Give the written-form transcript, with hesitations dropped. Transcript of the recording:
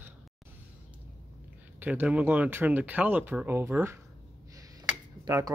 Okay, then we're going to turn the caliper over back.